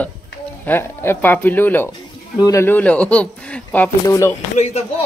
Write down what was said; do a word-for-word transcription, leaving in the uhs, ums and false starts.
Eh, eh, Papi Lulo. Lulo, Lulo. Papi Lulo. Lulo is the boss.